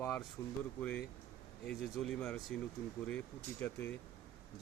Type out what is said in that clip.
আবার সুন্দর করে এই যে জলি মারছি নতুন করে প্রতিটাতে।